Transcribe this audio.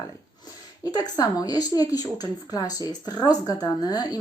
I tak samo, jeśli jakiś uczeń w klasie jest rozgadany i